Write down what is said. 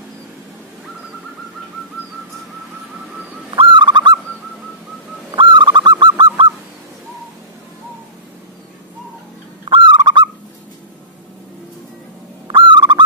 (no speech)